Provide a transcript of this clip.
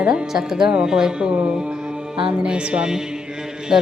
చక్కగా ఒకవైపు ఆంజనేయ స్వామి.